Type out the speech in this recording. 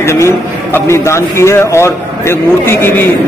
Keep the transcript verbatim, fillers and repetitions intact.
जमीन अपनी दान की है और एक मूर्ति की भी।